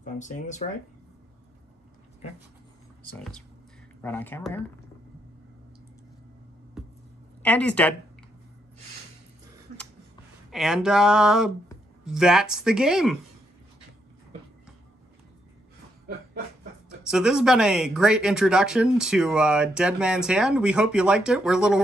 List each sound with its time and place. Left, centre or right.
0.0 s speech: left
4.0 s speech: centre
7.4 s speech: centre
10.5 s speech: centre
17.1 s speech: centre